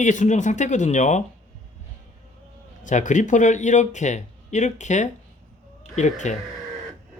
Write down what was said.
이게 순정 상태거든요. 자, 그리퍼를 이렇게, 이렇게, 이렇게.